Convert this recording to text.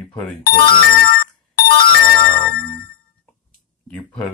You put